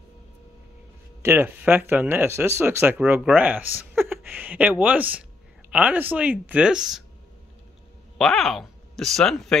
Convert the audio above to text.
Did effect on this. This looks like real grass. It was, honestly, this, wow. The sun faded.